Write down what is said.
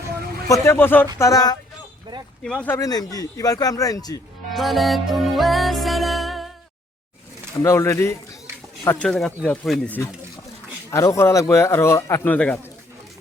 প্রত্যেক বছর তারা ইমাম সাহেবরে নেনগি, এবার আমরা আনছি। আমরা অলরেডি 5-6 জায়গাত জিয়ারত করে নিছি, আরও করা লাগবে আরো 8-9 জায়গাত।